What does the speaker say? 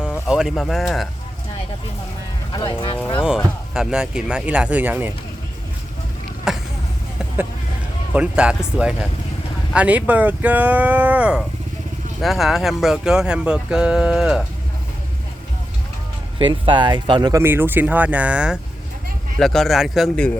เอาอันนี้มาม่า ใช่ถ้าปิ้งมาม่าอร่อยมาก โอ้ทำน่ากินมากอีหลาซื้อยังเนี่ย ขนตาก็สวยค่ะ อันนี้เบอร์เกอร์นะคะแฮมเบอร์เกอร์แฮมเบอร์เกอร์เฟรนช์ฟรายฝั่งนู้นก็มีลูกชิ้นทอดนะ แล้วก็ร้านเครื่องดื่ม